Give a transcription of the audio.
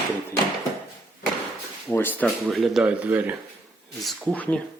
Відкрити. Ось так виглядають двері з кухні.